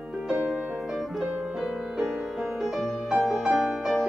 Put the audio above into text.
(no speech)